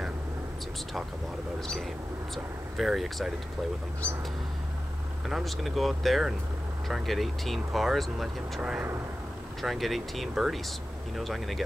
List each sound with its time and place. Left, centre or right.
2.3 s speech: centre
5.3 s speech: centre
8.5 s speech: centre
9.6 s speech: centre